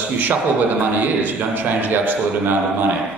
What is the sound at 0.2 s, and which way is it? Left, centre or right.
A man's voice, right.